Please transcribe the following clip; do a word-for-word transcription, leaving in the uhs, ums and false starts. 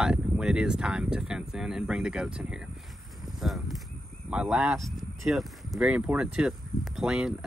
When it is time to fence in and bring the goats in here. So my last tip, very important tip, plan.